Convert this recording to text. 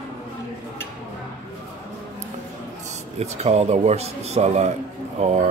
It's called a Wurssalat, or